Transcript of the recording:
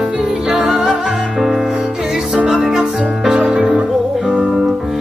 Fille, et son brave garçon, joyeux luron.